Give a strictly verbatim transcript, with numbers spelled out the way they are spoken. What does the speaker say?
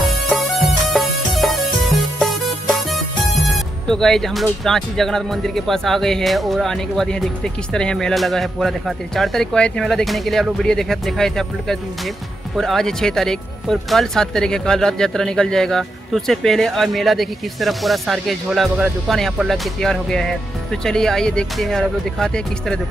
तो गाइज हम लोग रांची जगन्नाथ मंदिर के पास आ गए हैं और आने के बाद यहाँ देखते हैं किस तरह यहाँ मेला लगा है, पूरा दिखाते हैं। चार तारीख को आए थे मेला देखने के लिए, आप लोग वीडियो देखा दिखाए थे, अपलोड कर दिए थे। और आज है छः तारीख और कल सात तारीख है, कल रात यात्रा निकल जाएगा। तो उससे पहले आज मेला देखिए किस तरह पूरा सार के झोला वगैरह दुकान यहाँ पर लग के तैयार हो गया है। तो चलिए आइए देखते हैं और आप लोग दिखाते हैं किस तरह।